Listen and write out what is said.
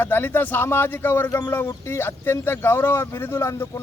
దళిత సామాజిక వర్గంలో పుట్టి అత్యంత గౌరవ బిరుదులు అందుకున్న.